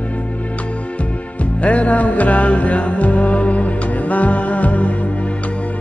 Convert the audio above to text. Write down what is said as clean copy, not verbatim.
Era un grande amore, ma.